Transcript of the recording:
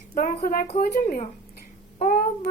Ben o kadar koydum ya. O.